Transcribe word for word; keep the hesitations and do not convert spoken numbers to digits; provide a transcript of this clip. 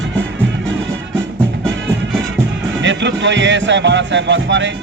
नेतृत्व S I Balasaheb Waghmare.